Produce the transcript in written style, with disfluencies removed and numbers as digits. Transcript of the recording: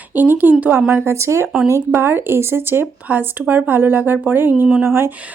ইনি কিন্তু আমার কাছে অনেকবার এসেছে, ফার্স্টবার ভালো লাগার পরে ইনি মনে হয়।